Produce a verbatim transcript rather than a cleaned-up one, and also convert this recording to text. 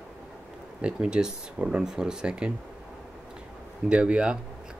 Let me just hold on for a second. There we are.